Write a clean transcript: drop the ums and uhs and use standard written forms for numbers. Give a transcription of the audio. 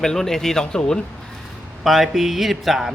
เป็นรุ่น AT20 ปลายปี 23